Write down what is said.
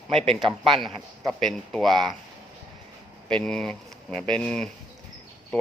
ไม่เป็นกำปั้นนะครับ ก็เป็นตัว เป็นเหมือนเป็น